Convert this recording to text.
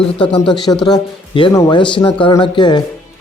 ಇರ್ತಕ್ಕಂಥ ಕ್ಷೇತ್ರ. ಏನು ವಯಸ್ಸಿನ ಕಾರಣಕ್ಕೆ.